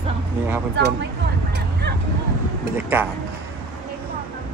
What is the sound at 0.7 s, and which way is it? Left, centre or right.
Speech, right.